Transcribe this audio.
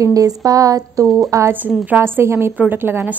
3 days बाद। तो आज रात से ही हम ये प्रोडक्ट लगाना।